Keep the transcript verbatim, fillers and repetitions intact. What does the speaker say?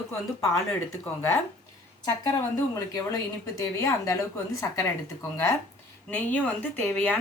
வந்து பால் எடுத்துக்கோங்க. சர்க்கரை வந்து உங்களுக்கு எவ்வளோ இனிப்பு தேவையோ அந்த அளவுக்கு வந்து சர்க்கரை எடுத்துக்கோங்க. நெய்யும் வந்து தேவையான.